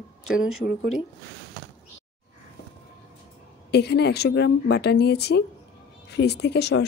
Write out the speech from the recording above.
চলুন শুরু করি। এখানে 100 গ্রাম বাটার নিয়েছি। ফ্রিজ থেকে।